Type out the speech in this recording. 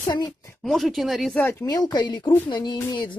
Можете нарезать мелко или крупно, не имеет